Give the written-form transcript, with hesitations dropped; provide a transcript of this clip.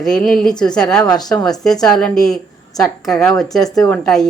Rain lily చూసారా, వర్షం వస్తే చాలండి చక్కగా వచ్చేస్తూ ఉంటాయి.